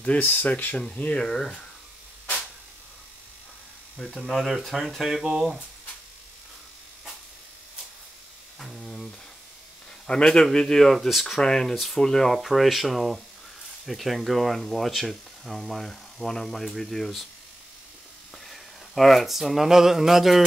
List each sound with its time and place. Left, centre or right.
0.2 s speech: left
1.2 s a man's voice: centre
4.0 s speech: centre
5.2 s speech: centre
8.5 s a sound: centre
10.0 s a man's voice: centre
11.0 s speech: centre
11.2 s a man's voice: centre
11.7 s speech: centre
12.0 s speech: centre
18.5 s speech: centre